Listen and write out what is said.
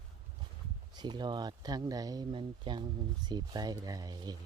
สิลอดทางใดมันจังสิไปได้